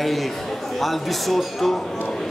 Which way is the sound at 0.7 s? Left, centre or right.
Centre.